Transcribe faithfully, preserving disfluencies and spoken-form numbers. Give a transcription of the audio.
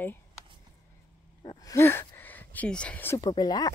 She's super relaxed.